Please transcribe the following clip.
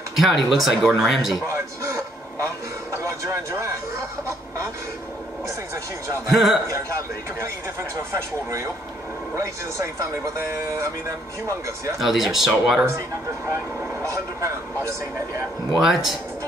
God, he looks like Gordon Ramsay. Right. Like Duran Duran. Huh? These things are huge, aren't they? They can be. Completely different to a freshwater eel. Related to the same family, but they're, I mean, they're humongous, yeah? Oh, these are saltwater? I've seen 100 pound. 100 pound. I've seen it, yeah. What?